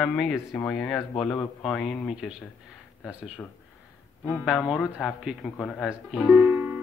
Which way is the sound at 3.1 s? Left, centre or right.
Centre.